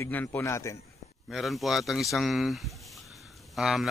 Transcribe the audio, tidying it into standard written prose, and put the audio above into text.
Tignan po natin. Meron po atang isang